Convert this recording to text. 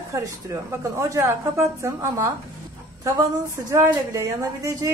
Karıştırıyorum. Bakın ocağı kapattım ama tavanın sıcağıyla bile yanabileceği.